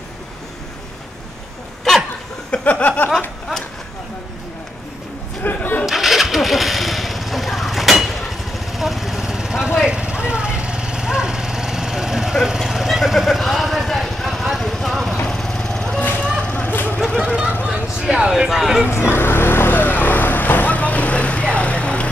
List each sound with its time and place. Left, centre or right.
2.5 s a sound: left
5.4 s a sound: left
5.9 s engine starting: centre
15.1 s vehicle: centre
16.4 s vehicle: left
18.0 s speech: centre
18.9 s vehicle: left; by 22.1 s centre